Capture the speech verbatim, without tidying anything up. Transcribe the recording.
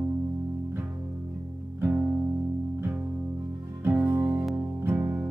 (no speech)